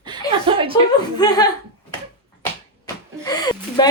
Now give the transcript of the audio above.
Ben